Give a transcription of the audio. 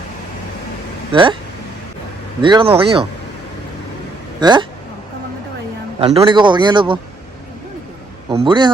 നീ കിടന്ന് ഉറങ്ങിയോ? 2 മണിക്കൂർ ഉറങ്ങിയല്ലോ. ഇപ്പോൾ 9 മണി.